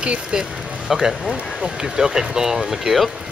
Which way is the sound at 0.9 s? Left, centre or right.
Centre.